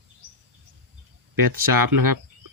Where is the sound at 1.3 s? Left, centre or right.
Right.